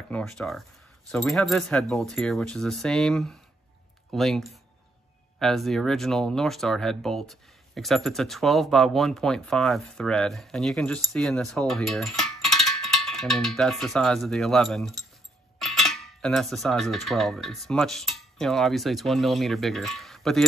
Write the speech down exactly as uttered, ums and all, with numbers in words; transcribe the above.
Northstar. So we have this head bolt here, which is the same length as the original Northstar head bolt, except it's a twelve by one point five thread. And you can just see in this hole here, I mean, that's the size of the eleven, and that's the size of the twelve. It's much, you know, obviously it's one millimeter bigger, but the